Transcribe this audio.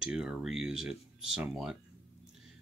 To or reuse it somewhat.